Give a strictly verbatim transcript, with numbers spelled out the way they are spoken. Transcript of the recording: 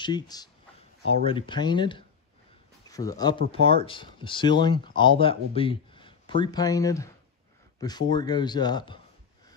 Sheets already painted for the upper parts, the ceiling, all that will be pre-painted before it goes up.